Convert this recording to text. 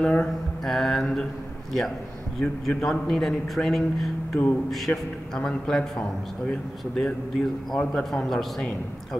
And yeah, you don't need any training to shift among platforms. Okay, so these all platforms are same.